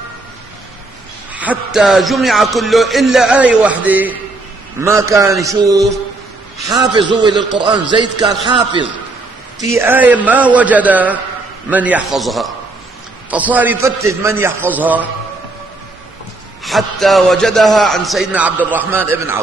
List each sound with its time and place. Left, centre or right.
1.3 s a man's voice: centre
6.9 s a man's voice: centre
16.6 s speech: centre